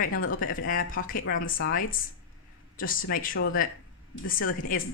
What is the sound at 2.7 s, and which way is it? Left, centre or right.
A woman's voice, left.